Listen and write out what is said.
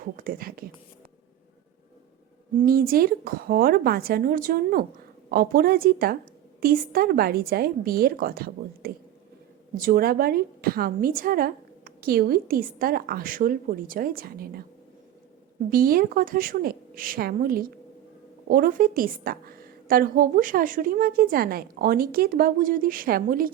ভুগতে থাকে। নিজের ঘর বাঁচানোর জন্য অপরাজিতা তিস্তার বাড়ি যায় বিয়ের কথা বলতে। জোড়াবাড়ির ঠাম্মি ছাড়া কেউই তিস্তার আসল পরিচয় জানে না। বিয়ের কথা শুনে শ্যামলী ওরফে তিস্তা তার হবু শাশুড়ি মাকে জানায়, অনিকেতবাবু যদি শ্যামলীকে